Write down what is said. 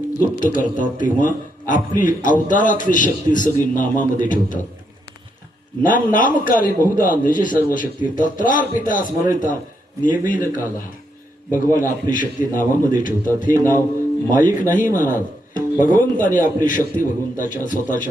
लुप्त करतात, तेव्हा आपली अवतारातली शक्ती सगळी नामामध्ये ठेवतात. नाम नामकारे बहुधा निज सर्व शक्ती तत्रार्पिता स्मरिता नियमेन काला. भगवान आपली शक्ती नावामध्ये ठेवतात. हे नाव माईक नाही महाराज. भगवंताने आपली शक्ती भगवंताच्या स्वतःच्या.